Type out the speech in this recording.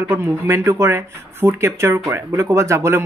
হেল্পত মুভমেণ্টো কৰে, ফুড কেপচাৰো কৰে। বোলে ক'ৰবাত যাবলৈ।